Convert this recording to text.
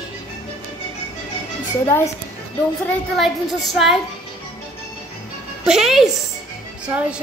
So guys, don't forget to like and subscribe. Peace. Sorry.